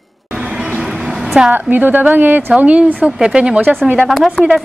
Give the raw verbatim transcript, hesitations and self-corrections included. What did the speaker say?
자, 미도다방의 정인숙 대표님 모셨습니다. 반갑습니다.